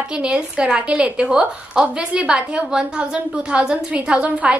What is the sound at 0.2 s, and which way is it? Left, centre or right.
A woman's voice, centre.